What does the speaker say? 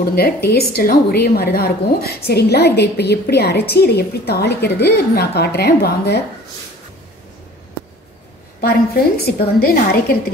போடுங்க, டேஸ்ட் எல்லாம் ஒரே மாதிரி தான் இருக்கும். சரிங்களா? இதை இப்போ எப்படி அரைச்சி இதை எப்படி தாளிக்கிறது நான் காட்டுறேன், வாங்க பாருங்க ஃப்ரெண்ட்ஸ். இப்போ வந்து நான் அரைக்கிறதுக்கு